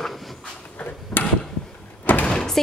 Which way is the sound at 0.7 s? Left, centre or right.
Left.